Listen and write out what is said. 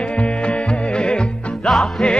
Da te.